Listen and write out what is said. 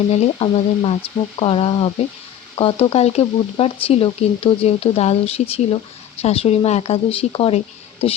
Finally আমাদের মাছমুখ করা হবে। গতকালকে বুধবার ছিল, কিন্তু যেহেতু দ্বাদশী ছিল, শাশুড়ি মা একাদশী করে, তো।